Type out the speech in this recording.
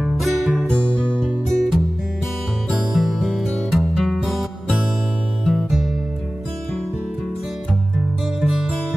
(no speech)